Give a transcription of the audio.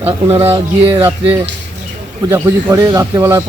ওনারা গিয়ে রাত্রে খোঁজাখুঁজি করে, রাত্রেবেলায়।